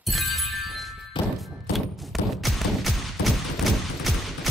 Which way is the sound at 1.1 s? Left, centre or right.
Centre.